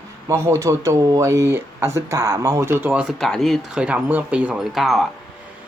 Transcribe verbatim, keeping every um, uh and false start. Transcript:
มาโฮโชโจไออาซึกะมาโฮโชโจอาซึกะที่เคยทำเมื่อปี สองพันสิบเก้า อ่ะ